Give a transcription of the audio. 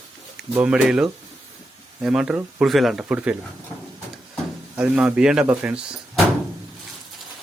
బొమ్మడీలు ఏమంటారు, పుడిఫేలు అంట, పుడిఫేలు. అది మా బియ్యం డబ్బా ఫ్రెండ్స్.